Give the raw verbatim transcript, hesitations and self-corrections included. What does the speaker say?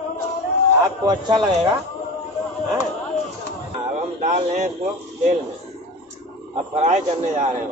आपको अच्छा लगेगा। हैं? अब हम डाल रहे हैं इसको तेल में, अब फ्राई करने जा रहे हैं।